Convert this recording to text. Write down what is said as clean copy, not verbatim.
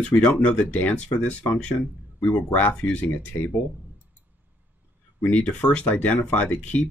Since we don't know the dance for this function, we will graph using a table. We need to first identify the key